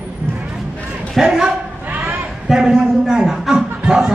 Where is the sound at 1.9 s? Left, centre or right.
Right.